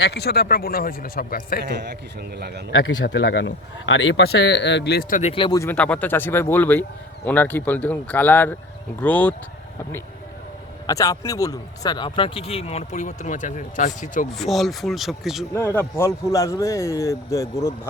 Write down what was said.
একই সাথে আপনার বোনা হয়েছিল সব গাছ, তাই তো? হ্যাঁ, একই সঙ্গে লাগানো। একই সাথে লাগানো। আর এ পাশে গ্লেজটা দেখলে বুঝবেন, তারপর তো চাষি ভাই বলবেই ওনার কি বল। দেখুন কালার, গ্রোথ। আপনি আচ্ছা আপনি বলুন স্যার, আপনার কি কি মন পরিবর্তন হয়েছে চাষি চোখ দিয়ে? ফল ফুল সব কিছু। না, এটা ফল ফুল আসবে, গ্রোথ।